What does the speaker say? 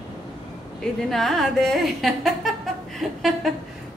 ఇది నాదే.